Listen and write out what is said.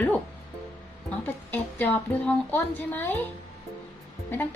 ลูก อ๋อไปแอบจอบดูทองอ้นใช่ไหม ไม่ต้อง